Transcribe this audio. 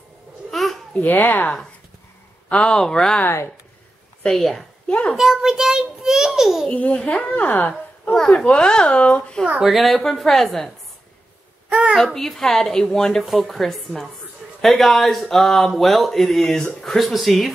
Yeah. All right. Say yeah. Yeah. Yeah. Open, whoa. We're going to open presents. Hope you've had a wonderful Christmas. Hey guys, well, it is Christmas Eve.